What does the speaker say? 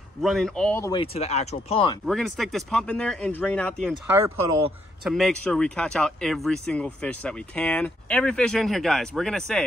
running all the way to the actual pond. We're gonna stick this pump in there and drain out the entire puddle to make sure we catch out every single fish that we can. Every fish in here, guys, we're gonna say,